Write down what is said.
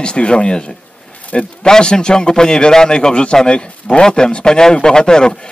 Tych żołnierzy. W dalszym ciągu poniewieranych, obrzucanych błotem, wspaniałych bohaterów.